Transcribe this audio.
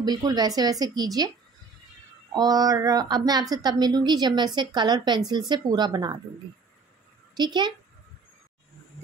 बिल्कुल वैसे वैसे कीजिए। और अब मैं आपसे तब मिलूँगी जब मैं इसे कलर पेंसिल से पूरा बना दूँगी, ठीक है।